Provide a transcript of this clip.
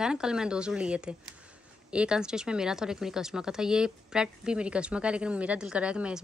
ना, कल मैंने दो सूट लिए थे, एक अनस्टिच में मेरा था और एक मेरी कस्टमर का था। ये प्रेट भी मेरी कस्टमर का है, लेकिन मेरा दिल कर रहा है कि मैं।